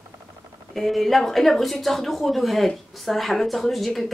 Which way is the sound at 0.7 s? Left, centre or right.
Centre.